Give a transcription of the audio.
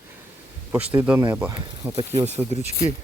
Почти до неба. Отакі ось дрючки.